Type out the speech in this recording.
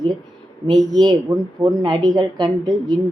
மெய்யே உன் பொன் அடிகள் கண்டு.